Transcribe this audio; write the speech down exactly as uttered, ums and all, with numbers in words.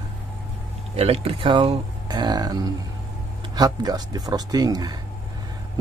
Electrical and hot gas defrosting.